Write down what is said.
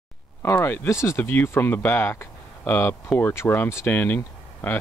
All right, this is the view from the back porch where I'm standing. I